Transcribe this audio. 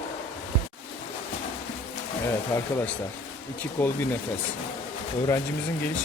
Evet arkadaşlar, iki kol bir nefes. Öğrencimizin geliş